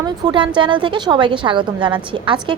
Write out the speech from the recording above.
আমি food hunt channel থেকে সবাইকে স্বাগতম জানাচ্ছি। আজকে।